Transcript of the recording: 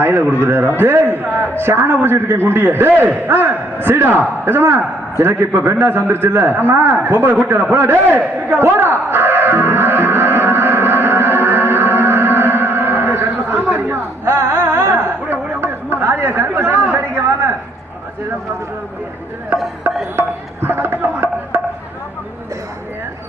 வாயில கொடுக்குறாரா? டேய், சாண புடிச்சிட்டு இருக்கேன் குண்டிய. டேய் சீடா, எசமா எனக்கு இப்ப பெண்ணா சந்திருச்சுல்ல? ஆமா. பொம்பளை கூட்டிட்டு போடா. டேய் போடா. கருப்பசாமி சரிங்க வாங்க.